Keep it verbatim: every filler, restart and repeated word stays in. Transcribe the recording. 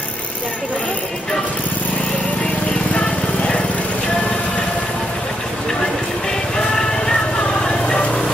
जास्ती.